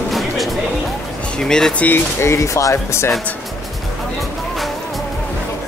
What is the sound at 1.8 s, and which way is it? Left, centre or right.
Speech, left.